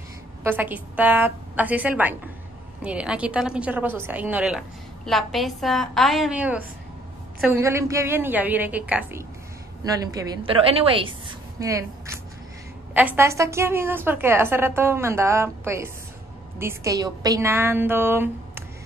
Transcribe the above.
Pues aquí está, así es el baño. Miren, aquí está la pinche ropa sucia, ignórela. La pesa. Ay, amigos, según yo limpié bien y ya viré que casi no limpié bien. Pero anyways, miren. Está esto aquí, amigos, porque hace rato me andaba, pues, disque yo peinando.